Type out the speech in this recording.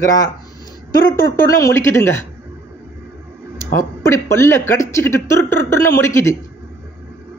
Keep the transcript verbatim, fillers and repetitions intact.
இருக்கிறான். துரு துருட்டுன்னு முழிக்குதுங்க. அப்படி பல்ல கடிச்சிக்கிட்டு துரு துருட்டுன்னு முழிக்குது.